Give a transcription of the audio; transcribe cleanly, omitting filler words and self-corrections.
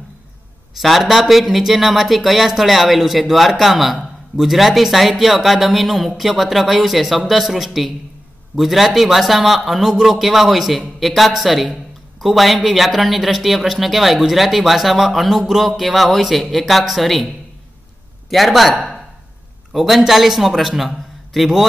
શારદાપીઠ નીચેનામાંથી કયા સ્થળે આવેલું છે? દ્વારકામાં. ગુજરાતી સાહિત્ય અકાદમીનું મુખ્ય પત્ર કયું છે? શબ્દસૃષ્ટિ. ગુજરાતી ભાષામાં અનુગ્રહ કેવા હોય છે? એકાક્ષરી. ખૂબ આઈએમપી વ્યાકરણની દ્રષ્ટિએ પ્રશ્ન કહેવાય. ગુજરાતી ભાષામાં અનુગ્રહ કેવા હોય છે? એકાક્ષરી. ત્યારબાદ 39મો પ્રશ્ન, ત્રિભુવન.